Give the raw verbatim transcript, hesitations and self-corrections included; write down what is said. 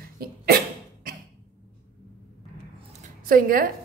So இங்கே.